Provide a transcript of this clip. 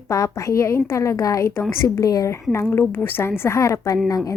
Papahiyain talaga itong si Blair ng lubusan sa harapan ng